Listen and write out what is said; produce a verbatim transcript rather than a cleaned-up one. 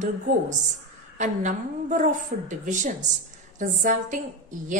Undergoes a number of divisions, resulting.